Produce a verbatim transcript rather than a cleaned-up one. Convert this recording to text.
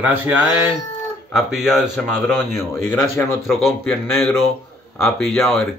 Gracias a él ha pillado ese madroño y gracias a nuestro compi el negro ha pillado el